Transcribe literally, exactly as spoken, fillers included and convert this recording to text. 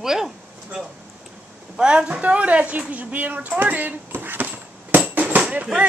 Will. No. If I have to throw it at you because you're being retarded, and it breaks.